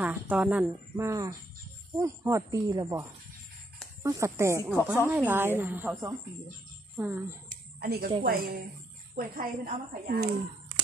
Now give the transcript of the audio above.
ค่ะ ตอนนั้นมา อุ้ย ฮอดปีแล้วบ่ มันก็แตกออกหลายๆ นะ เขา 2 ปี อันนี้ก็กล้วยไข่เพิ่นเอามาขยาย